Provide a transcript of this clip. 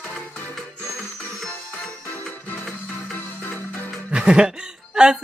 That's